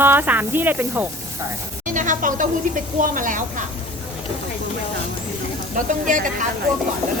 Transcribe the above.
อ๋อสามที่เลยเป็นหก ใช่ครับ นี่นะคะฟองเต้าหู้ที่ไปคั่วมาแล้วค่ะ เราต้องแยกกระทะคั่วก่อนแล้ว